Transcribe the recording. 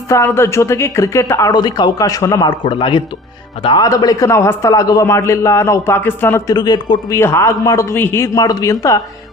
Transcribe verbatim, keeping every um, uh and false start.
ಪಾಕಿಸ್ತಾನದ ಜೊತೆಗೆ ಕ್ರಿಕೆಟ್ ಆಡೋದಕ್ಕೆ ಅವಕಾಶವನ್ನು ಮಾಡಿಕೊಡಲಾಗಿತ್ತು. ಅದಾದ ಬಳಿಕ ನಾವು ಹಸ್ತಲಾಘವ ಮಾಡಲಿಲ್ಲ, ನಾವು ಪಾಕಿಸ್ತಾನಕ್ಕೆ ತಿರುಗೇಟ್ ಕೊಟ್ವಿ, ಹಾಗೆ ಮಾಡಿದ್ವಿ, ಹೀಗೆ ಮಾಡಿದ್ವಿ ಅಂತ.